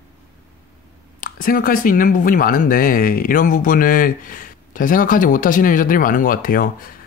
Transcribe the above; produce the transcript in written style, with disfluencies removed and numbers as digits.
생각할 수 있는 부분이 많은데 이런 부분을 잘 생각하지 못하시는 유저들이 많은 것 같아요.